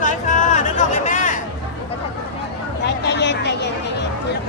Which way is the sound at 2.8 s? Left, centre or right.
Left.